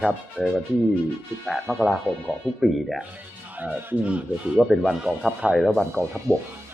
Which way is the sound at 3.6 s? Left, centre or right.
Right.